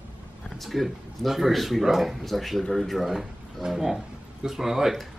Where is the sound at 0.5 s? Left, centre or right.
Centre.